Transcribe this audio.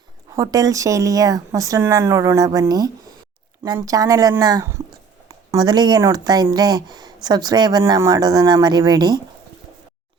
Hotel ಶೈಲಿಯ ಮೊಸರನ್ನ ನೋಡೋಣ ಬನ್ನಿ. ನನ್ನ ಚಾನೆಲನ್ನು ಮೊದಲಿಗೆ ನೋಡ್ತಾ ಇದ್ದರೆ ಸಬ್ಸ್ಕ್ರೈಬನ್ನು ಮಾಡೋದನ್ನು ಮರಿಬೇಡಿ.